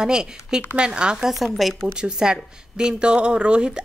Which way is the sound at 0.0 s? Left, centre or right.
Centre.